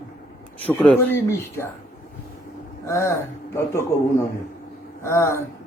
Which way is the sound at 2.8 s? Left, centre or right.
Centre.